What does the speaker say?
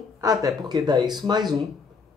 Até porque 10 mais 1